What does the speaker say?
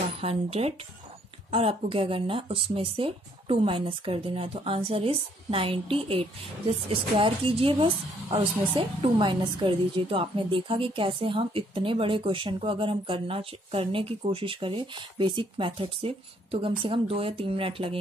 100 और आपको क्या करना है, उसमें से 2 माइनस कर देना है, तो answer is 98। Just square कीजिए बस और उसमें से 2 माइनस कर दीजिए। तो आपने देखा कि कैसे हम इतने बड़े क्वेश्चन को अगर हम करने की कोशिश करें बेसिक मेथड से तो कम से कम 2 या 3 मिनट लगेंगे।